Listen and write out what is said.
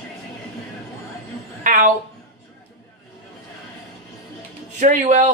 Out. Sure you will.